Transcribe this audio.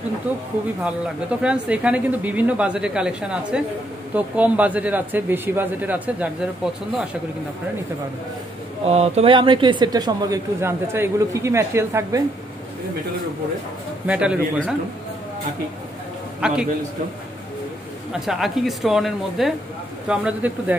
কিন্তু খুবই ভালো লাগবে। তো ফ্রেন্ডস, এখানে কিন্তু বিভিন্ন বাজেটের কালেকশন আছে, তো কম বাজেটের আছে, বেশি বাজেটের আছে, যার যার পছন্দ আশা করি কিন্তু আপনারা নিতে পারবেন। তো ভাই আমরা একটু এই সেটটা সম্পর্কে একটু জানতে চাই, এগুলো কি কি ম্যাটেরিয়াল থাকবে? মেটালের উপরে। মেটালের উপরে না? আকিক। আকিক। স্টোন। আচ্ছা, আকিক স্টোনের মধ্যে। তো আমরা যদি একটু